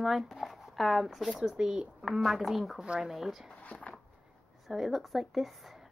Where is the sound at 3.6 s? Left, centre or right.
Left.